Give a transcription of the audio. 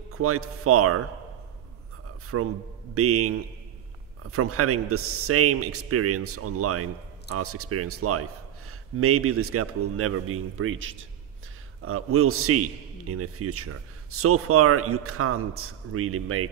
Quite far from having the same experience online as experience live. Maybe this gap will never be breached. We'll see in the future. So far, you can't really make